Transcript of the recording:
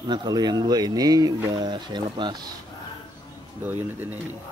Nah, kalau yang dua ini udah saya lepas, dua unit ini.